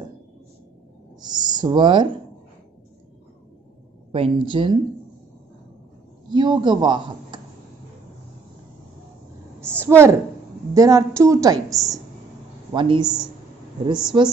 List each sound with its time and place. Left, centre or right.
1.2 s speech: centre
4.1 s speech: right
6.3 s a woman's voice: centre
9.6 s a woman's voice: centre